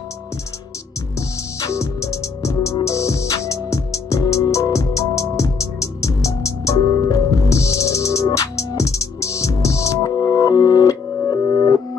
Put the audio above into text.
(no speech)